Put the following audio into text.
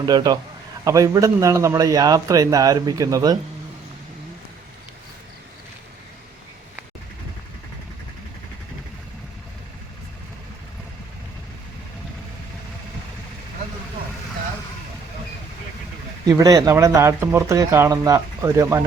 കേട്ടോ. അപ്പോൾ ഇവിടെ നിന്നാണ് നമ്മുടെ യാത്ര ഇന്ന് ആരംഭിക്കുന്നത്. ഇവിടെ നമ്മുടെ നാട്ടിൻപുറത്തൊക്കെ കാണുന്ന ഒരു